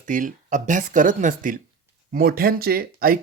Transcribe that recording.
अभ्यास करत नसतील, मोठ्यांचे ऐक.